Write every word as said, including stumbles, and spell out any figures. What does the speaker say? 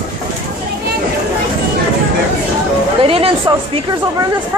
They didn't install speakers over in this part?